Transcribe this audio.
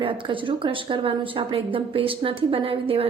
અધકચરું crush કરવાનું છે. આપણે એકદમ પેસ્ટ નથી બનાવી દેવાનું.